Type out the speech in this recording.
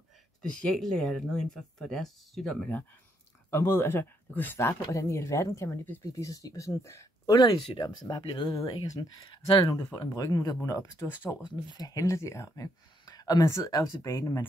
Speciallæger eller noget inden for deres sygdom eller område, altså, der kunne svare på, hvordan i alverden kan man lige pludselig blive så syg på sådan en underlig sygdom, som bare bliver ved og ved, ikke? Og sådan. Og så er der nogen, der får en ryggen nu, der vågner op og store sår, og sådan noget. Hvad handler det om, ikke? Og man sidder jo tilbage, når man